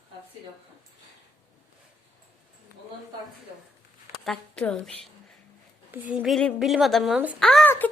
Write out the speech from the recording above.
Daktilo. Onun adı daktilo. Daktilo olmuş. Bizim bilim adamımız. Aa.